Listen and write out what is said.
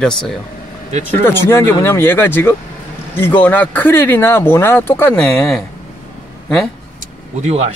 내렸어요. 일단 중요한 게 뭐냐면 얘가 지금 이거나 크릴이나 뭐나 똑같네. 예? 오디오가.